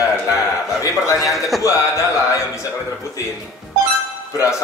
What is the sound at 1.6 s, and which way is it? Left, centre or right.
A man's voice, left.